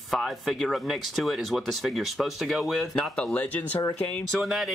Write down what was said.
5 figure up next to it is what this figure is supposed to go with, not the Legends Hurricane. So in that